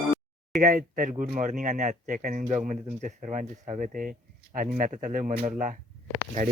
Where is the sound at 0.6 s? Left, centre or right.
Right.